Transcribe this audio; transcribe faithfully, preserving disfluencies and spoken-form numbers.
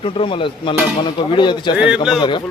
ఉంటారు. మళ్ళీ మళ్ళీ మనం ఒక వీడియో అయితే చేస్తాం కంపల్సరీగా.